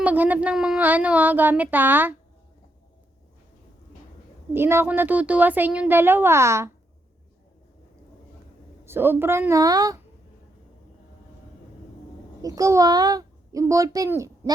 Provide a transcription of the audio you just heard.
Maghanap ng mga ano ah, gamit ah. Hindi na ako natutuwa sa inyong dalawa. Sobra na. Ikaw ah, yung ballpen,